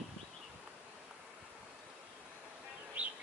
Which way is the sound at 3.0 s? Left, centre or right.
Right.